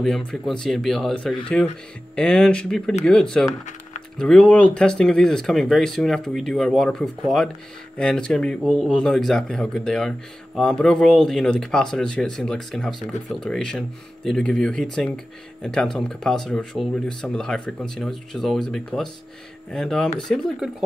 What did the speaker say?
PWM frequency and BLHeli32, and should be pretty good. So the real world testing of these is coming very soon after we do our waterproof quad, and it's going to be, we'll know exactly how good they are. But overall, you know, the capacitors here, it seems like it's going to have some good filtration. They do give you a heatsink and tantalum capacitor, which will reduce some of the high frequency noise, which is always a big plus. And it seems like good quality.